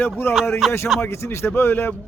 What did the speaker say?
Buraları yaşamak için işte böyle.